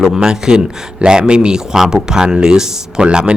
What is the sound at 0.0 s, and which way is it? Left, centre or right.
Speech, centre.